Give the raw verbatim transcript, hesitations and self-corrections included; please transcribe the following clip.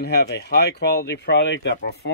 Have a high quality product that performs.